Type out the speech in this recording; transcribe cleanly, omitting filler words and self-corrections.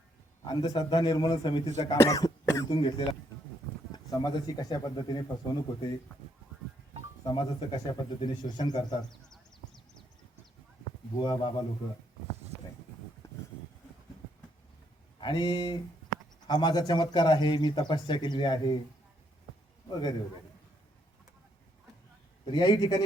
अंधश्रद्धा निर्मूलन समितीच्या कामात गुंतून घेतलेला. समाजाची कशा पद्धतीने फसवणूक होते, समाजाचं कशा पद्धतीने शोषण करतात बुवा बाबा लोक. आणि हा माझा चमत्कार आहे, मी तपस्या केलेली आहे वगैरे वगैरे. तर याही ठिकाणी.